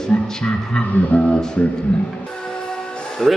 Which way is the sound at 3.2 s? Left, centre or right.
Centre.